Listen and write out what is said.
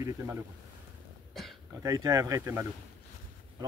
Il était malheureux. Quand tu as été un vrai, tu es malheureux.